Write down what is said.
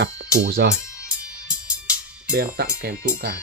Củ rời. Bên em tặng kèm tụ cản.